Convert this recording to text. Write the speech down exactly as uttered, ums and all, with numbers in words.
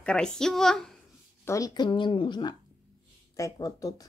Красиво, только не нужно. Так вот тут.